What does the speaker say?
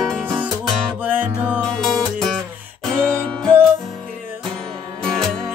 Soul, but I know this ain't no cure.